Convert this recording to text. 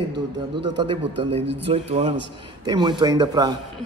Duda? A Duda tá debutando ainda, 18 anos, tem muito ainda pra